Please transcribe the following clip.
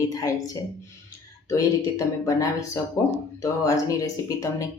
થાય છે. તો એ રીતે તમે બનાવી શકો. તો આજની રેસીપી તમને